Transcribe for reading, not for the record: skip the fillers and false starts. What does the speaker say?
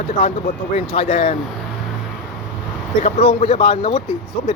ชการตำรวจตระเวนชายแดน ไปกับโรงพยาบาลนวุติสมเด็จ